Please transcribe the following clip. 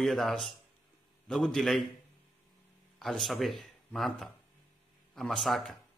Hooyadaas lagu dilay Cali Sabiix maanta ama saaka.